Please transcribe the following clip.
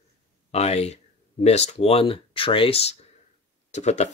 I missed one trace to put the